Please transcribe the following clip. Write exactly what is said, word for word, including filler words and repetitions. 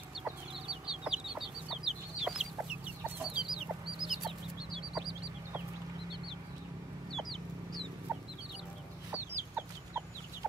(no speech)